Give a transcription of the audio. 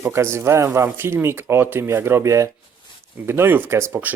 Pokazywałem Wam filmik o tym, jak robię gnojówkę z pokrzywki.